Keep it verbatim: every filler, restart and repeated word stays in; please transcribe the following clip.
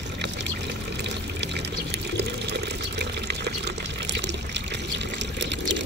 (no speech)